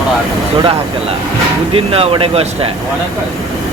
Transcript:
Soda ಹಾಕಲ್ಲ. ಉದ್ದಿನ ವಡೆಗೂ ಅಷ್ಟೇ.